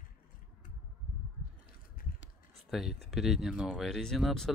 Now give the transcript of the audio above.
Стоит передняя новая резина абсолютно.